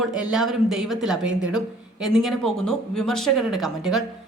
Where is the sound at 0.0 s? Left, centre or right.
Centre.